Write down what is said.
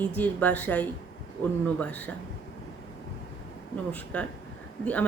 নিজের বাসাই অন্য বাসা। নমস্কার।